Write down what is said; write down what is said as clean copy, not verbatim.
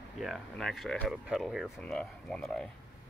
Yeah, and actually I have a pedal here from the one that I